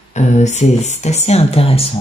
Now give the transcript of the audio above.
C'est assez intéressant.